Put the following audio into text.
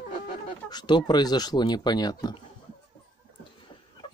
Что произошло, непонятно.